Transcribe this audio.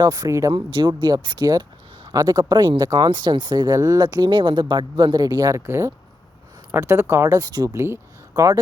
Of Freedom, Jude the Obscure, அதுக்கப்புறம் இந்த constants, இது எல்லாத்துலேயுமே வந்து பட் வந்து ரெடியாக இருக்குது. அடுத்தது கார்டஸ் ஜூப்ளி.